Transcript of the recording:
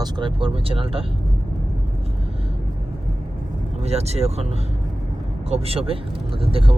Subscribe করবেন চ্যানেলটা। আমি যাচ্ছি এখন কফি শপে, আপনাদের দেখাবো।